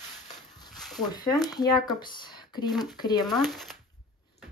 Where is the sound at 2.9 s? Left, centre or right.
Centre.